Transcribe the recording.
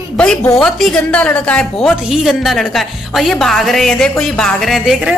भाई बहुत ही गंदा लड़का है, बहुत ही गंदा लड़का है। और ये भाग रहे हैं, देखो ये भाग रहे हैं, देख रहे हो।